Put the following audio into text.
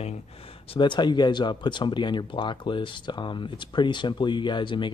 So that's how you guys put somebody on your block list. It's pretty simple, you guys, and make